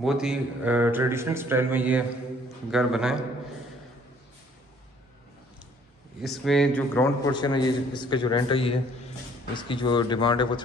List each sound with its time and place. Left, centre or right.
0.0 s a man's voice: centre
6.2 s a man's voice: centre